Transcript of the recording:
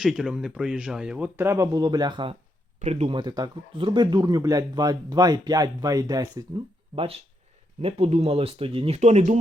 Не проїжджає. От треба було, бляха, придумати так. От зроби дурню, блядь, 2, 2,5, 2,10. Ну, бач, не подумалось тоді. Ніхто не думав.